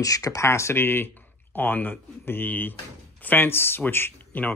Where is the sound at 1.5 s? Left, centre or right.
Left.